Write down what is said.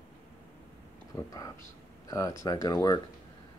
Poor Pops. Ah, it's not going to work.